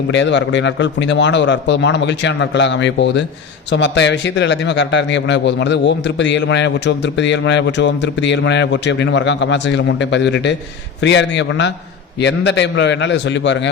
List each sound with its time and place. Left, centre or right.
0.1 s a man's voice: left